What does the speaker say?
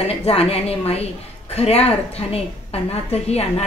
जाण्याने माई खऱ्या अर्थाने अनाथही अनाथ.